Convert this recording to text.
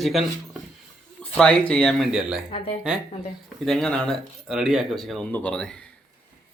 Chicken fry ചെയ്യാൻ വേണ്ടിയല്ലേ? അതെ. ഏ? അതെ. ഇതെങ്ങനെയാണ് റെഡിയാക്കി വെച്ചിരിക്കുന്നത് ഒന്ന് പറഞ്ഞേ.